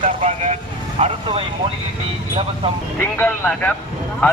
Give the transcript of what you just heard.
சார்பாக அறுசுவை மூலிகை டீ இலவசம். திங்கள் நகர்.